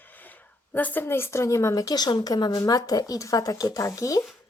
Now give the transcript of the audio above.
W następnej stronie mamy kieszonkę, mamy matę i dwa takie tagi.